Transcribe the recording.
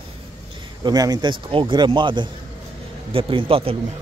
Îmi amintesc o grămadă de prin toată lumea.